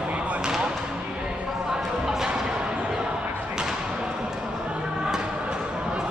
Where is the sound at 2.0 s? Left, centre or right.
Centre.